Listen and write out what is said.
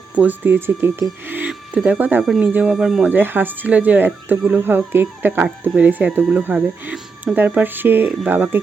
Pose দিয়েছে কেকে। তো দেখো তারপর নিজেও আবার মজায় হাসছিল যে এতগুলো ভাবে কেকটা কাটতে পেরেছে এতগুলো ভাবে। তারপর সে বাবাকে।